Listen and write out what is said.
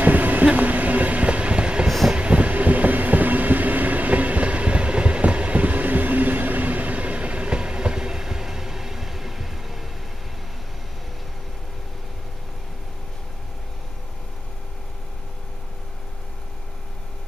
(no speech)